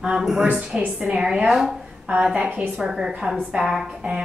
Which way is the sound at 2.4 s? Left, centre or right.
Centre.